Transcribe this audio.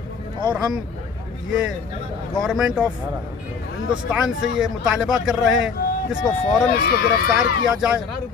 और हम ये गवर्नमेंट ऑफ हिंदुस्तान से ये मुतालबा कर रहे हैं कि इसको फ़ौरन इसको गिरफ़्तार किया जाए।